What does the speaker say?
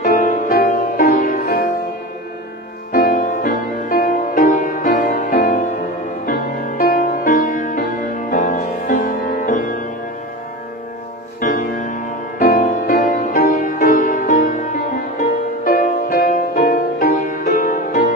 (no speech)